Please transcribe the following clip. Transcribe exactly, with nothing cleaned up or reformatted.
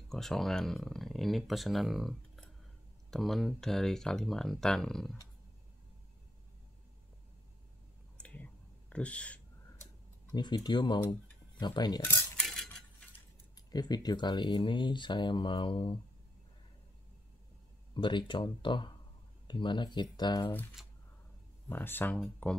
Kosongan. Ini pesanan teman dari Kalimantan. Oke, terus ini video mau ngapain ya? Oke, video kali ini saya mau beri contoh gimana kita masang